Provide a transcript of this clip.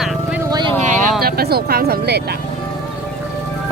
ไม่รู้ว่ายังไงแบบจะประสบความสำเร็จอ่ะ